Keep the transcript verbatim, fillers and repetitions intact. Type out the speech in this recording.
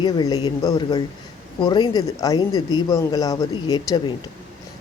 முடியவில்லை என்பவர்கள் குறைந்தது ஐந்து தீபங்களாவது ஏற்ற வேண்டும்.